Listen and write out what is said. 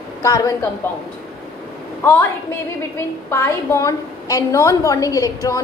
carbon compound, or it may be between pi bond and non-bonding electron.